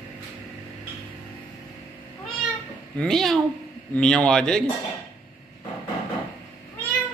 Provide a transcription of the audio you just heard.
मियाँ मियाँ आ जाएगी।